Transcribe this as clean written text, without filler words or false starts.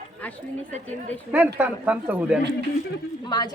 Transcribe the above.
अश्विनी सचिन देशमुख. नाही, त्यांचं होऊ द्या ना. माझ्या.